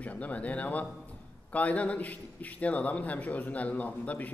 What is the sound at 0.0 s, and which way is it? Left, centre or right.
A man's voice, centre.